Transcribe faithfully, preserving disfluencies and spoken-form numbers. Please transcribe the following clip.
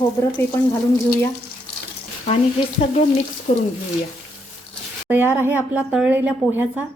खोबरं ते पण घालून घेऊया आणि हे सगळं मिक्स करून घेऊया. तयार आहे आपला तळलेल्या पोह्याचा.